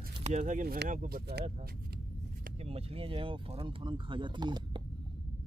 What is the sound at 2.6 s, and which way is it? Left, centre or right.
Speech, right.